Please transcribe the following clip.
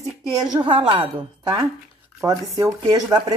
De queijo ralado, tá? Pode ser o queijo da